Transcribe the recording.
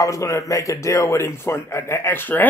I was going to make a deal with him for an extra